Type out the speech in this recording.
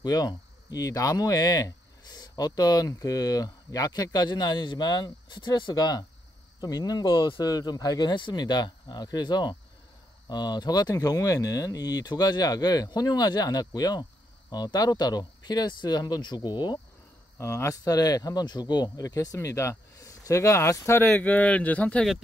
고요. 이 나무에 어떤 그 약해까지는 아니지만 스트레스가 좀 있는 것을 좀 발견했습니다. 그래서 저 같은 경우에는 이 두 가지 약을 혼용하지 않았고요. 따로따로 피레스 한번 주고 아스타렉 한번 주고 이렇게 했습니다. 제가 아스타렉을 이제 선택했던